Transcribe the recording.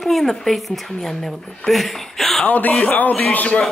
Me in the face and tell me I never look better. I don't think you should wear.